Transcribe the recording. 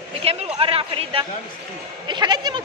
بكام الوقار العفاريت ده؟ الحاجات دي.